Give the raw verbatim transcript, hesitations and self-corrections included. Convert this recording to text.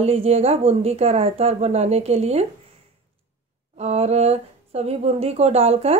लीजिएगा बूंदी का रायता बनाने के लिए। और सभी बूंदी को डालकर।